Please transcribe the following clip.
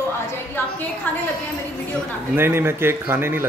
आ जाएगी। आप केक खाने लगे हैं मेरी वीडियो बनाते? नहीं, मैं केक खाने नहीं।